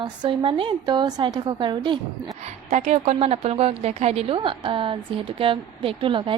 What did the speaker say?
চ' ইমানেই, তো চাই থাকক আৰু দেই। তাকে অকণমান আপোনালোকক দেখাই দিলোঁ, যিহেতুকে বেগটো লগাই।